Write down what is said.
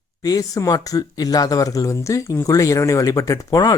பேசும் ஆற்றல் இல்லாதவர்கள் வந்து இங்குள்ள இறைவனை வழிபட்டுட்டு போனால்.